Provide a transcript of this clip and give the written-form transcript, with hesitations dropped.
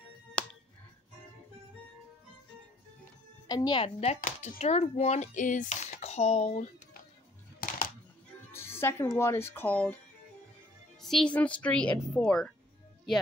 And yeah, next, the third one is called, second one is called Seasons 3 and 4. Yeah.